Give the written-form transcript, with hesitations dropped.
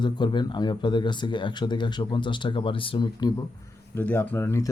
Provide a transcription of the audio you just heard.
করবেন। আমি আপনাদের কাছ থেকে 100 থেকে 150 টাকা পারিশ্রমিক নিব। যদি আপনারা নিতে।